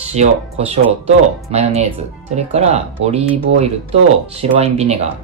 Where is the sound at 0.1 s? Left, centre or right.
Centre.